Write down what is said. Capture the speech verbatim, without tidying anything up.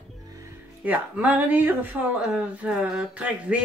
Ja, maar in ieder geval, het uh, trekt weer.